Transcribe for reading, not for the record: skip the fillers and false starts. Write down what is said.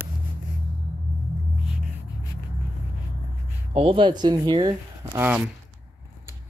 All that's in here,